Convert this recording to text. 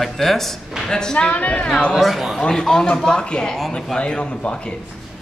Like this? That's stupid. No, no, no, no. No, this one. On the bucket. On the bucket. Lay it on the bucket.